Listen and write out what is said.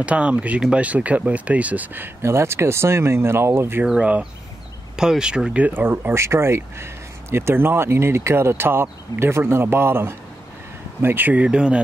A time, because you can basically cut both pieces. Now that's assuming that all of your posts are good, are straight. If they're not, and you need to cut a top different than a bottom, make sure you're doing that.